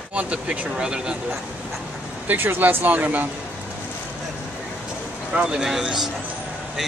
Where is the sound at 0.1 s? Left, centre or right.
Right.